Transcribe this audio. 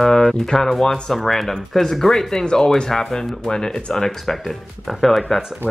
You kind of want some random, because great things always happen when it's unexpected. I feel like that's